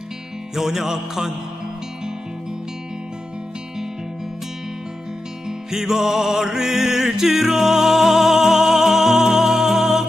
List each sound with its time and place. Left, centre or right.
0.6 s music: centre
5.7 s music: centre